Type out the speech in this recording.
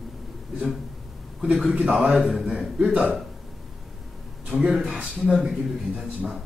그죠? 근데 그렇게 나와야 되는데 일단 전개를 다 시킨다는 느낌도 괜찮지만.